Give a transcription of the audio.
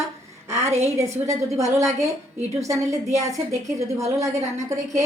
আর এই রেসিপিটা যদি ভালো লাগে, ইউটিউব চ্যানেলে দেওয়া আছে, দেখে যদি ভালো লাগে রান্না করে খেয়ে।